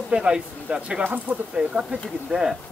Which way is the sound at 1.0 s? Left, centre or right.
Right.